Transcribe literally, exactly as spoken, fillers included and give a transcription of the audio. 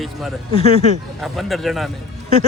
મારે આ પંદર જણાને.